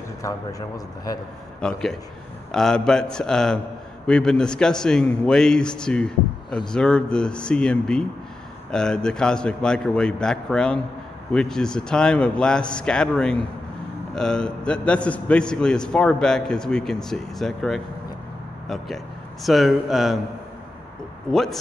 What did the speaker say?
Calibration. I wasn't the head of Okay. But we've been discussing ways to observe the CMB, the cosmic microwave background, which is the time of last scattering. That's just basically as far back as we can see. Is that correct? Yeah. Okay. So what